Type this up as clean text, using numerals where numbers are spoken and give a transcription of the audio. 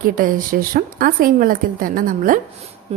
ഇട്ടതിന് ശേഷം ആ സെയിം വെള്ളത്തിൽ തന്നെ നമ്മൾ